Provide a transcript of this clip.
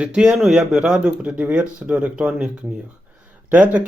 Дитину я би радив придивитися до електронних книг. Де.